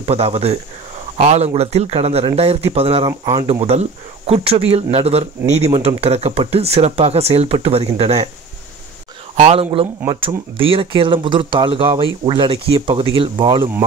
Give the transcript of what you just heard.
இருப்பதாவது: ஆலங்குளத்தில் கடந்த 2016ஆம் ஆண்டு முதல் குற்றவியல் நடுவர் நீதிமன்றம் திறக்கப்பட்டு சிறப்பாக செயல்பட்டு வருகின்றன. ஆலங்குளம் மற்றும் வீரகேரளம்புதூர் தாலுகாவை உள்ளடக்கிய பகுதியில் வாழும்.